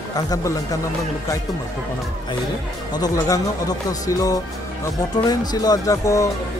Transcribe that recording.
Kangkanpé léngkannamdé ngolukké aipé mépopanam airé. Odok légangé, odokké silo botorin silo ajjako.